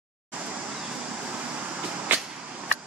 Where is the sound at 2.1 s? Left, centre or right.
Right.